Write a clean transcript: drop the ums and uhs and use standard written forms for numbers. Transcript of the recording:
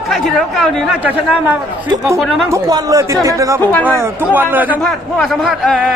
ค่ายทีเด็ด99นี่น่าจะชนะมา10กว่าคนแล้วมั้ง ทุกวันเลยติดๆนะครับ ทุกวันเลย ทุกวันเลย สัมภาษณ์เมื่อวานสัมภาษณ์